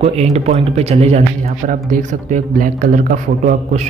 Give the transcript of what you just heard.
को and point पे चले जाना है। यहाँ पर आप देख सकते हो एक ब्लैक कलर का फोटो आपको।